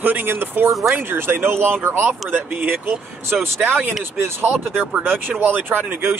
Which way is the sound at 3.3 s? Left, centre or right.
Centre.